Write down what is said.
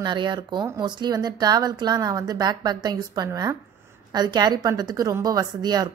நிறையா இருக்கும். மோஸ்ட்லி வந்து ட்ராவல்க்குலாம் நான் வந்து பேக் பேக் தான் யூஸ் பண்ணுவேன். அது கேரி பண்ணுறதுக்கு ரொம்ப வசதியாக இருக்கும்.